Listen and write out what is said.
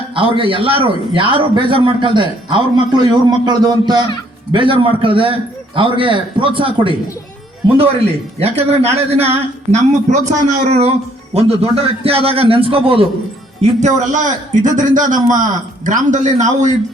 ಅವ್ರಿಗೆ ಎಲ್ಲರೂ ಯಾರು ಬೇಜಾರು ಮಾಡ್ಕೊಳ್ದೆ, ಅವ್ರ ಮಕ್ಕಳು ಇವ್ರ ಮಕ್ಕಳದು ಅಂತ ಬೇಜಾರು ಮಾಡ್ಕೊಳ್ದೆ ಅವ್ರಿಗೆ ಪ್ರೋತ್ಸಾಹ ಕೊಡಿ, ಮುಂದುವರಿಲಿ. ಯಾಕೆಂದರೆ ನಾಳೆ ದಿನ ನಮ್ಮ ಪ್ರೋತ್ಸಾಹನ ಅವರು ಒಂದು ದೊಡ್ಡ ವ್ಯಕ್ತಿ ಆದಾಗ ನೆನ್ಸ್ಕೋಬೋದು. ಇಂಥವರೆಲ್ಲ ಇದ್ದಿದ್ರಿಂದ ನಮ್ಮ ಗ್ರಾಮದಲ್ಲಿ ನಾವು.